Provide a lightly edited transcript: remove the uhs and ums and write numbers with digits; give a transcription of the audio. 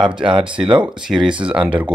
Add ሲለው series undergo.